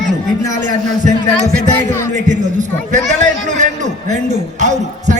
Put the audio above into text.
ఇటు నాలుగు అటు నాలుగు సెంట్లు పెద్ద లైట్ రెండు పెట్టింది చూసుకో. పెద్ద లైట్లు రెండు. రెండు. అవును.